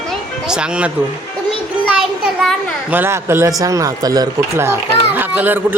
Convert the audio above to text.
सांग ना तू. तुम्ही लाईन तर ना. मला हा कलर सांग ना, कलर कुठला आहे? हा कलर कुठला?